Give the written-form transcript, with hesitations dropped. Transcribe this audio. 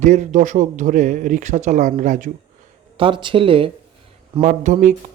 দেড় দশক ধরে রিকশা চালান রাজু। তার ছেলে মাধ্যমিক।